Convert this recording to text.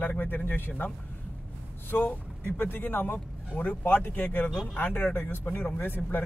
எல்லாருக்குமே தெரிஞ்ச விஷயம் தான். ஸோ இப்போதைக்கு நாம ஒரு பாட்டு கேட்கறதும் Android auto use பண்ணி ரொம்பவே சிம்பிளாக.